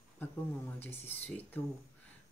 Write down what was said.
Kpakple ŋɔŋlɔdzesi suetɔwo.